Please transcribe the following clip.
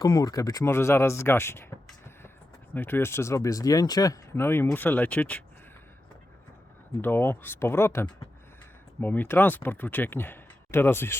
Komórkę, być może zaraz zgaśnie. No i tu jeszcze zrobię zdjęcie. No i muszę lecieć z powrotem, bo mi transport ucieknie. Teraz jeszcze.